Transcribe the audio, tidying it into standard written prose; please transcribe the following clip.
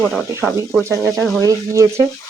মোটামুটি সবই গোছান গাছান হয়ে গিয়েছে।